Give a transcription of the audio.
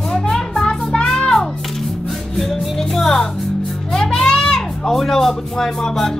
Emer, baso daw! Sinong ina nyo ah? Emer! Paulaw, abot mo nga yung mga baso.